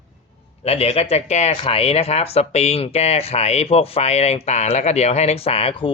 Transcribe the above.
แล้วเดี๋ยวก็จะแก้ไขนะครับ สปริงแก้ไขพวกไฟอะไรต่างๆแล้วก็เดี๋ยวให้นักศึกษาครู